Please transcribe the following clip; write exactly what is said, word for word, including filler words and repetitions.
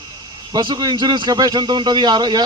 బస్సుకు insurance capacity ఎంత ఉంటుంది?